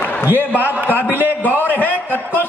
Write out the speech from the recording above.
ये बात काबिले गौर है। कतको।